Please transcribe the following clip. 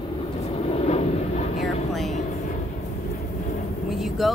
Airplanes. When you go